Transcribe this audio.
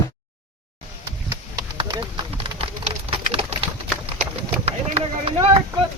ఐలన్న గారి నాయకత్వం.